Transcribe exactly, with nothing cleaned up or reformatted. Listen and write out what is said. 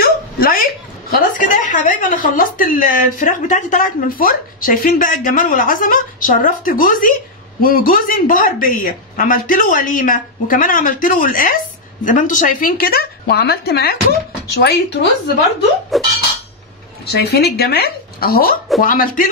Like. خلاص كده يا حبايبي أنا خلصت الفراخ بتاعتي طلعت من الفرن، شايفين بقى الجمال والعظمة. شرفت جوزي وجوزي انبهر بيا، عملت له وليمة وكمان عملت له قلقاس زي ما أنتم شايفين كده، وعملت معاكم شوية رز برضو، شايفين الجمال اهو، وعملت.